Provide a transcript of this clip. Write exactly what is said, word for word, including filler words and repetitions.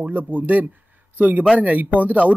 உள்ள புகுந்து ஸோ இங்கே பாருங்க, இப்போ வந்துட்டு அவர்.